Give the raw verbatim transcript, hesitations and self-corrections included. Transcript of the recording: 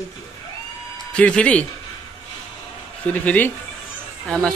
फेरि फेरि फेरि फेरि आमा।